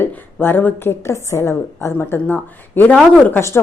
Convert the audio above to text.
வரவுக்கேற்ற செலவு, அது மட்டும்தான். ஏதாவது ஒரு கஷ்டம்.